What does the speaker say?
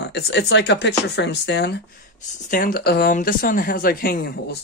It's like a picture frame stand. This one has like hanging holes.